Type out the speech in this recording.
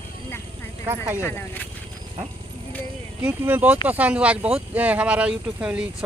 ना। क्या खाइएगा? हाँ? क्योंकि मैं बहुत पसंद हूँ आज बहुत हमारा यूट्यूब फैमिली।